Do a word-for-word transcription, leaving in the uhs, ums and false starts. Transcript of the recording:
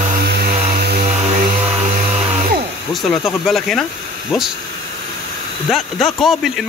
بص لو تاخد بالك هنا، بص ده ده قابل ان.